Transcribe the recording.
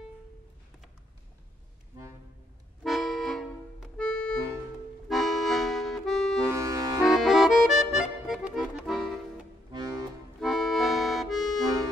(no speech)